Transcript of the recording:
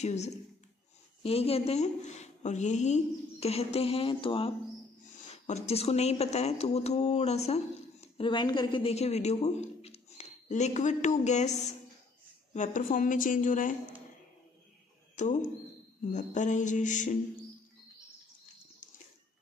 Fusion यही कहते हैं और यही कहते हैं। तो आप, और जिसको नहीं पता है तो वो थोड़ा सा रिवाइंड करके देखे वीडियो को। Liquid to gas vapour form में चेंज हो रहा है तो वेपराइजेशन।